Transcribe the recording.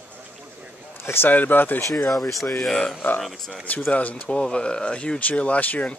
Excited about this year, obviously. Yeah, really excited. 2012, a huge year last year, and